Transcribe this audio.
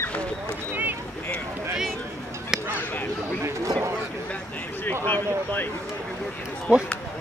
What?